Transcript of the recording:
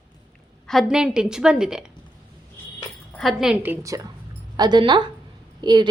18 inch ಬಂದಿದೆ. 18 ಇಂಚು ಅದನ್ನು ಈ.